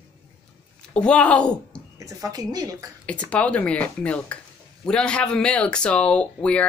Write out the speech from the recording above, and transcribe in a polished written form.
Wow! It's a fucking milk. It's a powder milk. We don't have a milk, so we are.